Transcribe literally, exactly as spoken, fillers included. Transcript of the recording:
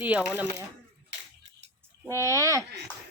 เดียวนะแม่ แม่